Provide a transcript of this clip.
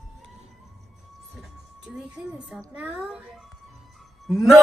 Do we clean this up now? No!